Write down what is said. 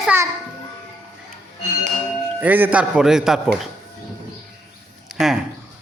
এই যে তারপর, এই তারপর, হ্যাঁ।